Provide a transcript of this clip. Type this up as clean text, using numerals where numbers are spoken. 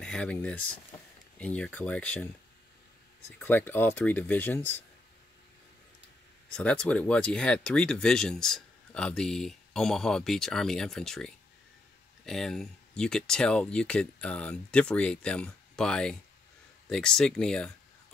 Having this in your collection. So you collect all three divisions. So that's what it was. You had three divisions of the Omaha Beach Army Infantry. And you could tell, you could differentiate them by the insignia.